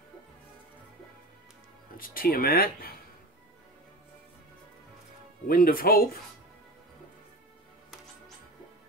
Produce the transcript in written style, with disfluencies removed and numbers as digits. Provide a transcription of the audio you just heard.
That's Tiamat. Wind of Hope.